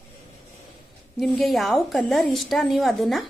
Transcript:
ನಿಮಗೆ ಯಾವ ಕಲರ್ ಇಷ್ಟ ನೀವು ಅದನ್ನು.